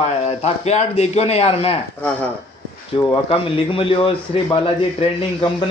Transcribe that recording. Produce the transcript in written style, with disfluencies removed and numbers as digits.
था कार्ड देखियो ने यार मैं। हाँ, हाँ। जो अका में लिख मिलियो श्री बालाजी ट्रेडिंग कंपनी।